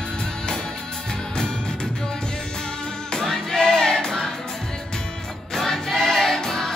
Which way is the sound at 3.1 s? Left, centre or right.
Centre.